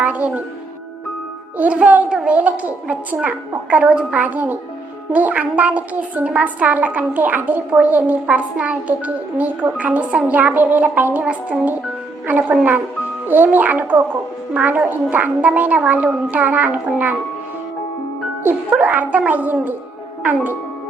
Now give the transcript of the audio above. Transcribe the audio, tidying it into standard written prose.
భార్యని. 25,000కి వచ్చిన ఒక్కరోజు భార్యని. నీ అందానికి, సినిమా స్టార్ల కంటే అదిరిపోయే నీ పర్సనాలిటీకి నీకు కనీసం 50,000 పైనే వస్తుంది అనుకున్నాను. ఏమీ అనుకోకు, మాలో ఇంత అందమైన వాళ్ళు ఉంటారా అనుకున్నాను. ఇప్పుడు అర్థమయ్యింది అంది.